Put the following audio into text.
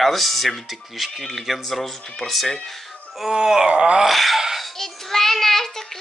Трябва да си вземете книжки. Легенда за розовото прасе. И това е нашата.